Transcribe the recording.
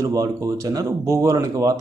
వాడుకోవచ్చు అన్నారు. భూగోళానికి.